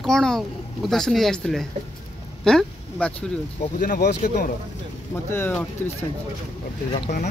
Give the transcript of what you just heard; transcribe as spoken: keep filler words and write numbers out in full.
କ'ଣ ଉଦ୍ଦେଶ୍ୟ ନେଇ ଆସିଥିଲେ? ହେଁ? ବାଛୁରୀ ଅଛି। ପପୁ ଜେନା, ବୟସ କେତେ ତମର? ମୋତେ ଅଠତିରିଶ ଚାଲିଛି। ବାପାଙ୍କ ନାଁ?